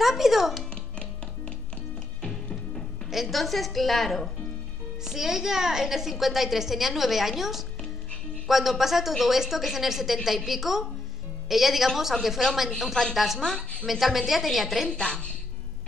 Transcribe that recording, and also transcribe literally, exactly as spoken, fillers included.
¡Rápido! Entonces, claro, si ella en el cincuenta y tres tenía nueve años, cuando pasa todo esto, que es en el setenta y pico, ella, digamos, aunque fuera un, un fantasma, mentalmente ya tenía treinta.